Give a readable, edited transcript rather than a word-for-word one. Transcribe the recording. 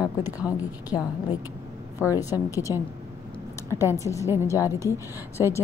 आपको दिखाऊंगी कि क्या, like for some kitchen utensils लेने जा रही थी। सो।